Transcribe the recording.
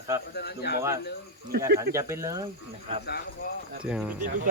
ครับลุงบอกว่ามีอาถรรพ์อย่าไปเลยนะครับ จริง